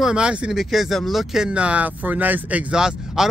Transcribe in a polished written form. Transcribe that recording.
I'm asking because I'm looking for a nice exhaust. I